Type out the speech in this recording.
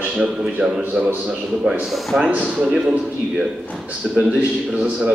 Odpowiedzialność za losy naszego państwa. Państwo niewątpliwie, stypendyści prezesa